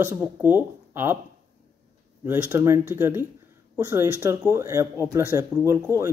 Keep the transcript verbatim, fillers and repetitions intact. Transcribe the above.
दस बुक को आप रजिस्टर में एंट्री कर दी, उस रजिस्टर को और प्लस अप्रूवल को।